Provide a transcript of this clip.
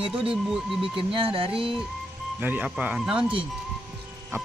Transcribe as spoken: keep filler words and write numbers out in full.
Itu dibu- dibikinnya dari Dari apaan? Naon, cing?